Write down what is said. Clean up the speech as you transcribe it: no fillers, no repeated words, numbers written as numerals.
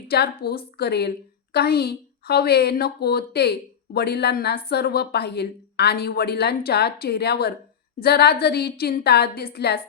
विचारपूस करेल. काही हवे नको ते वडिलांना सर्व पाहिल आणि वडिलांच्या चेहऱ्यावर जरा जरी चिंता दिसल्यास.